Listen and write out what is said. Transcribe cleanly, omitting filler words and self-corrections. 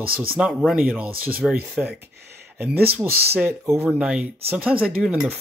So it's not runny at all. It's just very thick. And this will sit overnight. Sometimes I do it in the